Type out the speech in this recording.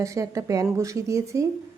গ্যাসে একটা প্যান বসিয়ে দিয়েছি।